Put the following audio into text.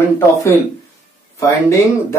Of hill, finding.